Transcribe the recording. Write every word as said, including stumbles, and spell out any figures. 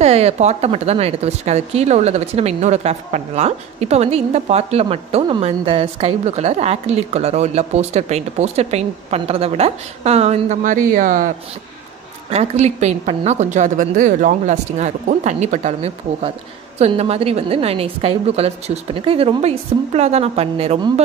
பார்ட்டை மட்டும் தான் நான் எடுத்து வச்சுருக்கேன். அது கீழே உள்ளதை வச்சு நம்ம இன்னொரு கிராஃப்ட் பண்ணலாம். இப்போ வந்து இந்த பார்ட்டில் மட்டும் நம்ம இந்த sky blue colour acrylic கலரோ இல்லை poster paint poster paint பண்ணுறதை விட இந்த மாதிரி ஆக்ரிலிக் பெயிண்ட் பண்ணால் கொஞ்சம் அது வந்து லாங் லாஸ்டிங்காக இருக்கும், தண்ணி பட்டாலுமே போகாது. ஸோ இந்த மாதிரி வந்து நான் இன்னைக்கு sky blue colour choose பண்ணியிருக்கேன். இது ரொம்ப சிம்பிளாக தான் நான் பண்ணேன், ரொம்ப.